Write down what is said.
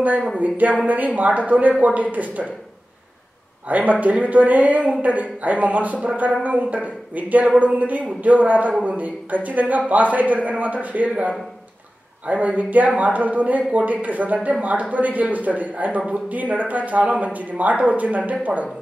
ఆమెకు విద్య ఉన్నది, మాటతోనే కోటెక్కిస్తుంది. ఆమె తెలివితోనే ఉంటుంది, ఆమె మనసు ప్రకారంగా ఉంటుంది. విద్యలు కూడా ఉన్నది, ఉద్యోగ రాత కూడా ఉంది. ఖచ్చితంగా పాస్ అవుతుంది కానీ మాత్రం ఫెయిల్ కాదు. ఆమె విద్య మాటలతోనే కోటెక్కిస్తుంది, అంటే మాటతోనే గెలుస్తుంది. ఆమె బుద్ధి నడక చాలా మంచిది. మాట వచ్చిందంటే పడదు.